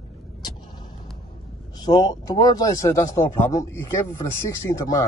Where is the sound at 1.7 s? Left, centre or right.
Centre.